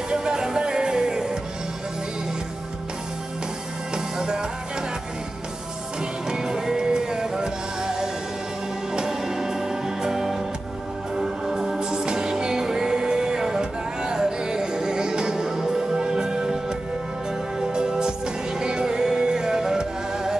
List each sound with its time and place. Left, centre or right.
0.1 s music: centre
3.9 s music: centre
6.2 s music: centre